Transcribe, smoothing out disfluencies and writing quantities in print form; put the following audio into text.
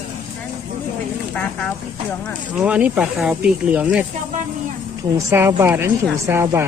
นั่นเป็นปลาขาวปีกเหลืองอ่ะ อ๋อ อันนี้ปลาขาวปีกเหลืองเนี่ย ถุง 20 บาท อันนี้ถุง 20 บาท